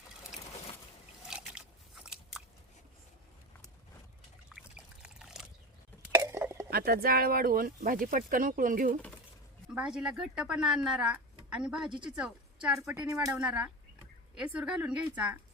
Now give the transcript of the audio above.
आता जाळ वाढवून भाजी पटकन उकळून घेऊ. भाजीला घट्टपणा आणणारा आणि भाजीची चव 4 पटीने वाढवणारा येसूर घालून घ्यायचा.